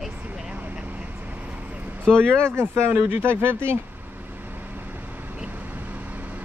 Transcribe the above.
AC went out about the accident. So you're asking 70. Would you take 50?